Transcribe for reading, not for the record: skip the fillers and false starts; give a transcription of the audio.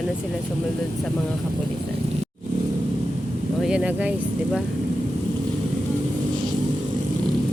Ano sila sumunod sa mga kapulisan. O, yan na guys, di ba?